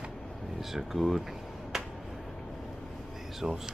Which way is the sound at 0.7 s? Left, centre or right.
Centre.